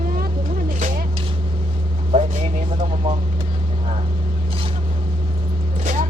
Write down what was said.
ถุงมันไม่แกะ ไปหนีหนีไม่ต้องมามอง